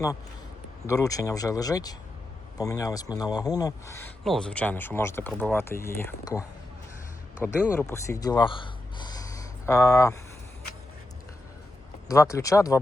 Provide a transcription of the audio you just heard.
Доручення вже лежить. Помінялись ми на лагуну. Ну, звичайно, що можете пробивати її по дилеру, по всіх ділах. Два ключа, два.